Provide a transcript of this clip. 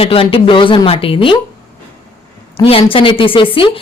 అటువంటి బ్లౌజ్ అనమాట ఇది. ఈ అంచు అనేది తీసేసి.